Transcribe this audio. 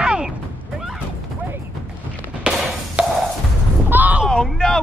Wait, wait. Oh no!